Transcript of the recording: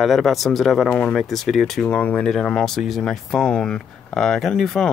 That about sums it up. I don't want to make this video too long-winded, and I'm also using my phone. I got a new phone.